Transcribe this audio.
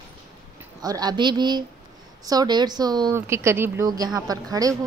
और अभी भी 100-150 के करीब लोग यहाँ पर खड़े हुए।